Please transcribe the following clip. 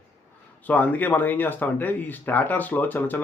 so అందుకే మనం ఏం చేస్తామంటే ఈ స్టాటర్స్లో చిన్న చిన్న